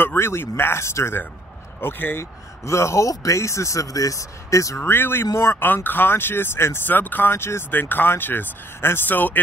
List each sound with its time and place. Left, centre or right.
0.0 s speech: left
2.6 s speech: left
5.9 s speech: left